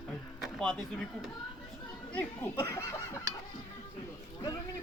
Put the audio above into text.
Пати собі куп. І куп. Кажу, мені.